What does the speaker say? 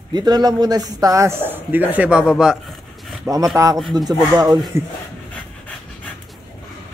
Dito na lang muna sa taas. Hindi ko na siya ibababa. Baka matakot dun sa baba ulit.